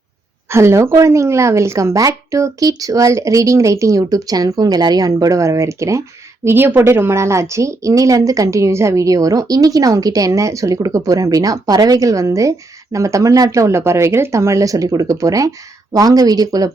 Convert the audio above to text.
Hello குழந்தைங்களா, welcome back to Kids World Reading Writing YouTube சேனலுக்கு உங்கள் எல்லாரையும் அன்போடு வரவேற்கிறேன். வீடியோ போட்டு ரொம்ப நாள் ஆச்சு. இன்னிலேருந்து கண்டினியூஸாக வீடியோ வரும். இன்றைக்கி நான் உங்ககிட்ட என்ன சொல்லிக் கொடுக்க போகிறேன் அப்படின்னா, பறவைகள் வந்து நம்ம தமிழ்நாட்டில் உள்ள பறவைகள் தமிழில் சொல்லிக் கொடுக்க போகிறேன். வாங்க வீடியோக்குள்ளே.